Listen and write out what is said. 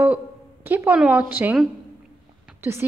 Keep on watching to see.